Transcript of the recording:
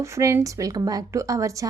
Friends, welcome back to our channel.